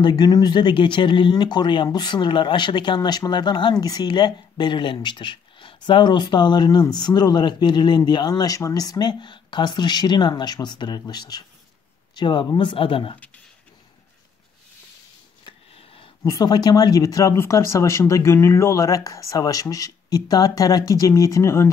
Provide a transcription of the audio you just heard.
Günümüzde de geçerliliğini koruyan bu sınırlar aşağıdaki anlaşmalardan hangisiyle belirlenmiştir? Zagros Dağları'nın sınır olarak belirlendiği anlaşmanın ismi Kasr-ı Şirin Anlaşması'dır arkadaşlar. Cevabımız Adana. Mustafa Kemal gibi Trablusgarp Savaşı'nda gönüllü olarak savaşmış, İttihat Terakki Cemiyeti'nin önde